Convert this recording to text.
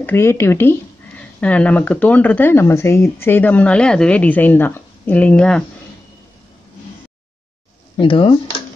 Creativity நமக்கு தோன்றதை நம்ம செய்தோம்னாலே அதுவே டிசைன் தான் இல்லைங்களா? இதோ.